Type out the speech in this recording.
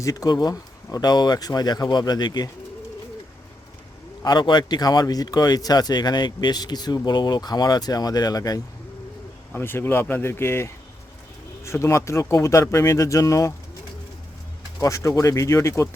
Visit করব, ওটাও একসময় দেখাবো আপনাদেরকে। আরও কয়েকটি খামার ভিজিট করার ইচ্ছা আছে। এখানে বেশ কিছু বড় বড় খামার আছে আমাদের এলাকায়। আমি সেগুলো আপনাদেরকে শুধুমাত্র কবুতর প্রেমীদের জন্য কষ্ট করে ভিডিওটি করতে।